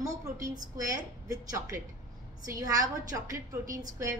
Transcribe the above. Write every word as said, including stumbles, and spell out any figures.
Protein square with chocolate. So you have a chocolate protein square.